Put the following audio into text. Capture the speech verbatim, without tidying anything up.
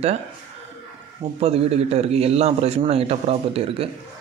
முப்பது வீடு கிட்ட இருக்குது. எல்லா ப்ரைஸுமே என்கிட்ட ப்ராப்பர்ட்டி இருக்குது.